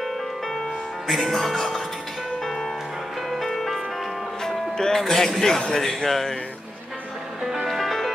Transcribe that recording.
मेरी माँ कहा करती थी। Damn acting.